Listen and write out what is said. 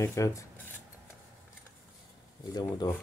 كات. إلى مداخلة.